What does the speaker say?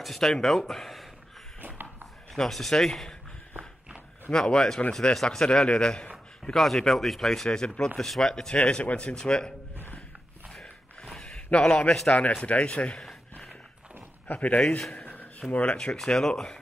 To Stonebilt. It's nice to see. The amount of work that's gone into this. Like I said earlier, the guys who built these places, the blood, the sweat, the tears that went into it. Not a lot of mist down there today, so happy days. Some more electrics here, look.